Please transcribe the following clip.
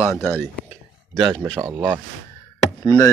انت هذه داش ما شاء الله. نتمنى.